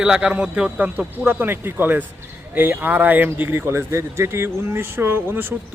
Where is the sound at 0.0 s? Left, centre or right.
Centre.